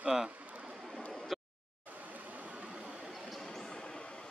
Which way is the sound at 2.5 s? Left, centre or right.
Right.